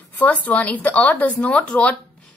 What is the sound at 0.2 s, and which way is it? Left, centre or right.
A woman's voice, centre.